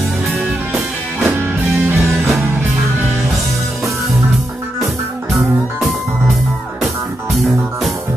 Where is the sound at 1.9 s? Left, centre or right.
Centre.